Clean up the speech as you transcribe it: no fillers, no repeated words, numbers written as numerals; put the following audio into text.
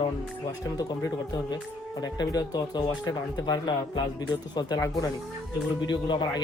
কারণ watch time তো complete করতে হবে, কারণ একটা ভিডিও তো অত ওয়াচ টাইম আনতে পারে না, প্লাস ভিডিও তো চলতে লাগবো না নি। যেগুলো ভিডিওগুলো আমার আগে।